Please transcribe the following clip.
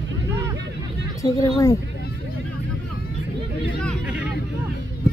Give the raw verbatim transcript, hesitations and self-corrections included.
Take it away.